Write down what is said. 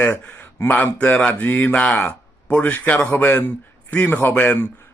মানতে রাজি না। পরিষ্কার হবেন, ক্লিন হবেন।